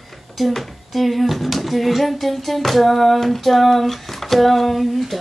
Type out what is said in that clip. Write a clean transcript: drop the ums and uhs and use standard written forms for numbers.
Dum dum dum dum dum dum dum dum.